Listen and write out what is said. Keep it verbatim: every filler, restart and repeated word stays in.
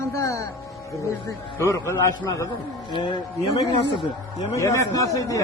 Dur kız, açma kızım. Ee, yemek nasıldı? Yemek, Yemek nasıl? Nasıldı?